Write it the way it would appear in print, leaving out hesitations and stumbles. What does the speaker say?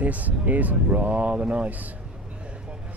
This is rather nice.